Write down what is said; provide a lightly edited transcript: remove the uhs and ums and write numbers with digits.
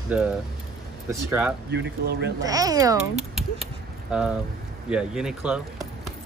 The strap. Uniqlo red line. Damn. Yeah, Uniqlo.